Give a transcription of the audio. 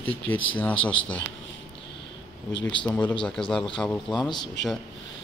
Перечисление asosida O'zbekiston bo'ylab zakazlarni qabul qilamiz. O'sha.